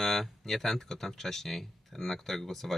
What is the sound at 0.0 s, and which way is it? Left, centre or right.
Speech, centre.